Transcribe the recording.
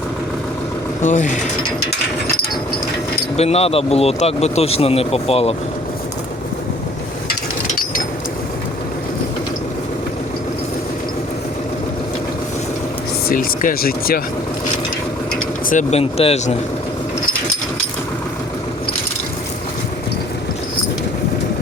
Ой. Якби треба було, так би точно не попало б. Сільське життя. Це бентежне.